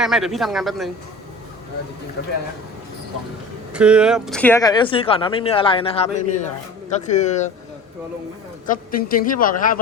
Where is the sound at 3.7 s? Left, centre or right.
Centre.